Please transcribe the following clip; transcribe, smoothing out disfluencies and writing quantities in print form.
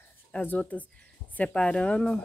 As outras separando.